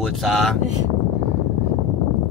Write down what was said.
Uța.